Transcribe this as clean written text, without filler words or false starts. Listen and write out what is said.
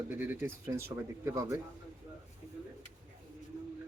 Relatives, friends সবাই দেখতে পাবে।